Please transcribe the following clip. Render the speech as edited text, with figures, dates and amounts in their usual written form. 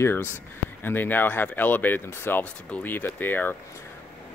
Years, and they now have elevated themselves to believe that they are